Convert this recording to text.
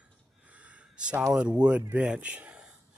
Solid wood bench.